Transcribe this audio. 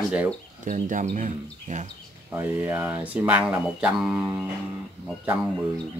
Triệu. Trên trăm ha. Dạ. Rồi xi măng là 100 110.